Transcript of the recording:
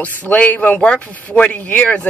Slave and work for 40 years.